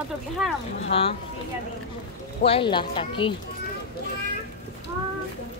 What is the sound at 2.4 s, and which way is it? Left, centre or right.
Speech, centre.